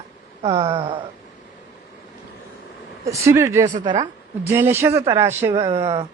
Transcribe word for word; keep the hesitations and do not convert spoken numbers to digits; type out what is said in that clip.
Civil ড্রেসে তারা জেলে সেজে তারা সে।